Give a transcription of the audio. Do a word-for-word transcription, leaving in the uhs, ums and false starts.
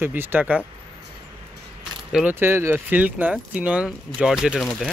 বিশ টাকা। এগুলো হচ্ছে সিল্ক না, চিনন জর্জেটের মধ্যে। হ্যাঁ।